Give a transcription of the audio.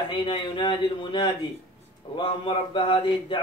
حين ينادي المنادي: اللهم رب هذه الدعوة.